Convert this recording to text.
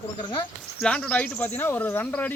கொடுக்குறேங்க. பிளான்ட்டோட ஹைட்டு பார்த்தீங்கன்னா ஒரு 2.5 அடி.